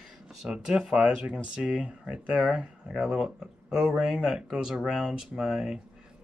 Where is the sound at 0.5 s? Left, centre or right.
Centre.